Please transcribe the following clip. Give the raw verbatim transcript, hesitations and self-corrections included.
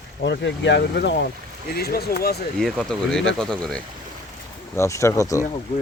ওকে গিয়া করবে তখন। ইলিশ মাছ হবো আছে। ইয়ে কত করে? এটা কত করে? লবস্টার কত?